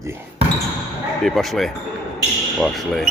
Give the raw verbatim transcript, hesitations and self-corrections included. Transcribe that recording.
І пошли. Пошли.